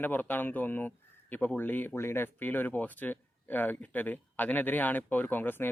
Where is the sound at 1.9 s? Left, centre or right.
Left.